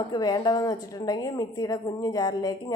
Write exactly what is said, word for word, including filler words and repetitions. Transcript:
നമുക്ക് വേണ്ടതെന്ന് വെച്ചിട്ടുണ്ടെങ്കിൽ മിക്സിയുടെ കുഞ്ഞു ജാറിലേക്ക്.